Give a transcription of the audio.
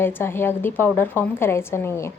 आहे, अगदी powder form करायचं नाही आहे.